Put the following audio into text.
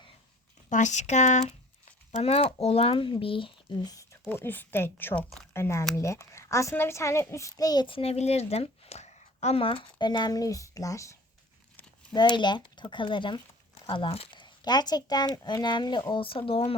Başka bana olan bir üst. Bu üst de çok önemli. Aslında bir tane üstle yetinebilirdim. Ama önemli üstler. Böyle tokalarım falan. Gerçekten önemli olsa da olmasa.